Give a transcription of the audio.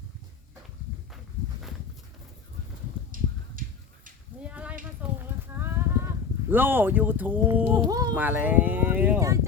มีอะไรมาส่งนะคะ โล่ YouTube มาแล้ว ดีใจ